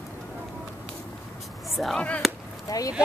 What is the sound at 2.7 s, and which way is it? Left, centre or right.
Boat, left.